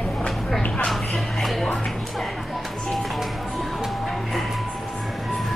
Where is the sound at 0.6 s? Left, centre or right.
Centre.